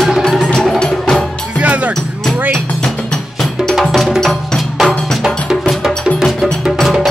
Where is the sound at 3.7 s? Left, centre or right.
Centre.